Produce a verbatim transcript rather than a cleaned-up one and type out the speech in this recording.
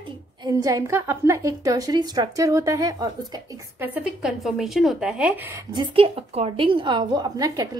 Enzyme का अपना एक टर्शरी स्ट्रक्चर होता है और उसका एक स्पेसिफिक कंफर्मेशन होता है जिसके अकॉर्डिंग वो अपना कैटल।